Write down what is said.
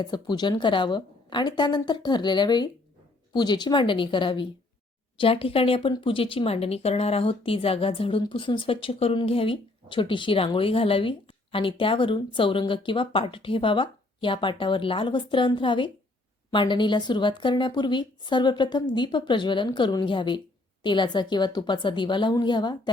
त्याचं पूजन करावं आणि त्यानंतर ठरलेल्या वेळी पूजेची मांडणी करावी. ज्या ठिकाणी आपण पूजेची मांडणी करणार आहोत ती जागा झाडून पुसून स्वच्छ करून घ्यावी. छोटीशी रांगोळी घालावी आणि त्यावरून चौरंग किंवा पाट ठेवावा. या पाटावर लाल वस्त्र अंथरावे. मांडणीला सुरुवात करण्यापूर्वी सर्वप्रथम दीप प्रज्वलन करून घ्यावे. तेलाचा किंवा तुपाचा दिवा लावून घ्यावा.